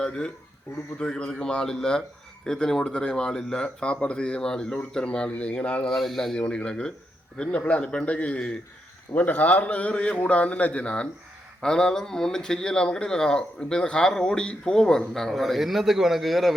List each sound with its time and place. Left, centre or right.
1.0 s speech: centre
5.9 s a man's voice: centre
6.5 s a man's voice: centre